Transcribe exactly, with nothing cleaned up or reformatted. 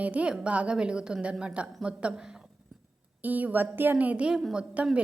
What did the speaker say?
అనేది బాగా వెలుగుతుంది అనమాట. మొత్తం ఈ వత్తి అనేది మొత్తం.